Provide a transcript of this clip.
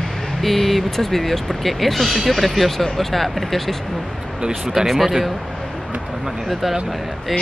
Y muchos vídeos, porque es un sitio precioso, o sea, preciosísimo. Lo disfrutaremos de todas maneras. De todas las maneras.